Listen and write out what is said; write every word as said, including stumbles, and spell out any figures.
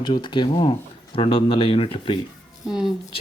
జ్యోతికేమో రెండు వందల యూనిట్లు ఫ్రీ. ఉమ్.